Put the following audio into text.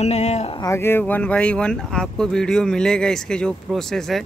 है आगे one by one आपको वीडियो मिलेगा, इसके जो प्रोसेस है।